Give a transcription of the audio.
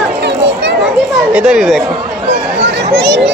इधर ही देखो।